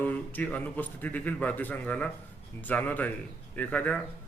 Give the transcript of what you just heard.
अनुपस्थिती देखील भारतीय संघाला जाणवत आहे. एखाद्या.